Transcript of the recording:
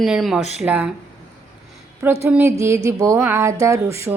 মশলা। প্রথমে দিয়ে দিব আদা, রসুন।